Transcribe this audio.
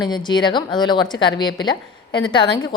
ജീരകം, അതുപോലെ കുറച്ച് കറിവേപ്പില, എന്നിട്ടാണെങ്കിൽ.